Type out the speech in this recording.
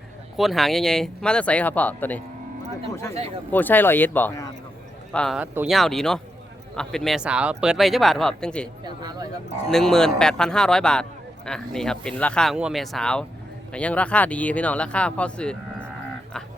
โคนหางยังไงมาแต่ใสครับพ่อตัวนี้ โพชัยร้อยเอ็ดบ่ ป่าตัวยาวดีเนาะ อ่ะเป็นแม่สาวเปิดไว้จักบาทพ่อจังสิ18,500 บาทอ่ะนี่ครับเป็นราคางัวแม่สาวก็ยังราคาดีพี่น้องราคาพอซื้อ อ่ะ